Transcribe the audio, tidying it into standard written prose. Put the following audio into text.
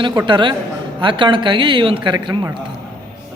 ಕೊಟ್ಟಾರ. ಆ ಕಾರಣಕ್ಕಾಗಿ ಈ ಒಂದು ಕಾರ್ಯಕ್ರಮ ಮಾಡ್ತಾರೆ.